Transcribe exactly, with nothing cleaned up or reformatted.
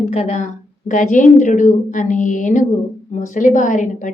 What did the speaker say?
కదా. గజేంద్రుడు అనే ఏనుగు మొసలి బారిన పడి.